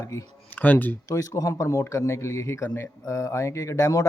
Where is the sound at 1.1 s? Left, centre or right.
Left.